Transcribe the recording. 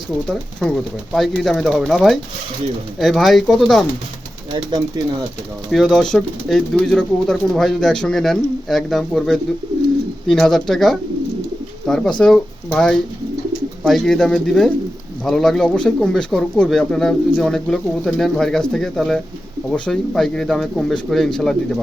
কবুতর সংগ্রহ করতে পারেন। পাইকারি দামে দেওয়া হবে না ভাই? জি ভাই। এই ভাই কত দাম? একদম 3000 টাকা। প্রিয় দর্শক, এই দুই জোড়া কবুতর কোনো ভাই যদি একসঙ্গে নেন একদম পড়বে 3000 টাকা। তার পাশেও ভাই পাইকারি দামে দিবে। ভালো লাগলে অবশ্যই কম বেশ করবে। আপনারা যদি অনেকগুলো কবুতর নেন ভাইয়ের কাছ থেকে তাহলে অবশ্যই পাইকারি দামে কম বেশ করে ইনশাল্লাহ দিতে পারবে।